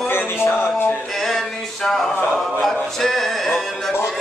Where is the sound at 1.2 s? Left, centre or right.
Centre.